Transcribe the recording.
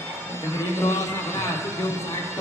ចឹងរៀងរាល់សប្តាហ៍ជួបជុំខ្សែ។